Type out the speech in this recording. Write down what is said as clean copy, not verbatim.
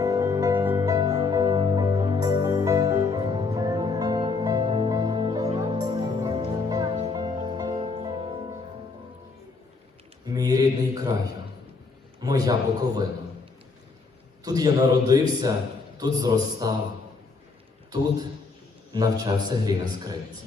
Мій рідний краю, моя Буковина. Тут я народився, тут зростав, тут навчався грі на скрипці.